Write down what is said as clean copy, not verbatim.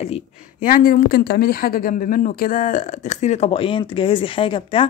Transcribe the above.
يعني ممكن تعملي حاجة جنب منه كده، تغسلي طبقين، تجهزي حاجة بتاع.